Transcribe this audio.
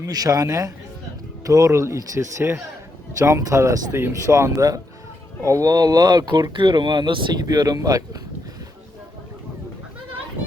Gümüşhane Torul ilçesi cam terastayım şu anda. Allah Allah, korkuyorum ha, nasıl gidiyorum bak.